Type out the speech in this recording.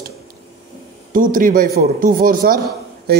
2 3 by 4, 2 4s are 8.